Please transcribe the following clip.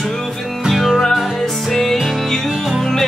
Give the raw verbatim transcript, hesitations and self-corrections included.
Truth in your eyes saying you.